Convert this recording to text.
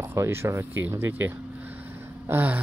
Qhov Israel no thiab ces